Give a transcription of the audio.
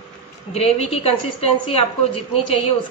Gravy की consistency आपको जितनी चाहिए उस।